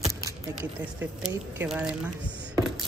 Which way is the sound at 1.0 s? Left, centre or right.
Centre.